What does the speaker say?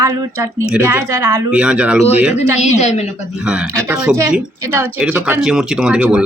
আলুর চাটনি, পেঁয়াজ আর আলু, পেঁয়াজ আর আলু দিয়ে। নিয়ে যায় মেনকা দি। হ্যাঁ, একটা সবজি। এটা হচ্ছে এটা তো কাচ্চি মুরচি তোমাদেরকে বললাম।